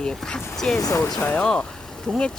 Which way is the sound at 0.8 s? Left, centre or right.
Left.